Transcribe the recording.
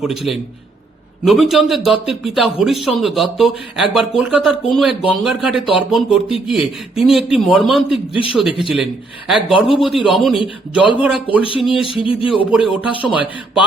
করেছিলেন। নবীনচন্দ্রের দত্তের পিতা হরিশ্চন্দ্র দত্ত একবার কলকাতার কোনো এক গঙ্গার ঘাটে তর্পণ করতে গিয়ে তিনি একটি মর্মান্তিক দৃশ্য দেখেছিলেন। এক গর্ভবতী রমণী জলভরা কলসি নিয়ে সিঁড়ি দিয়ে ওপরে ওঠার সময় পা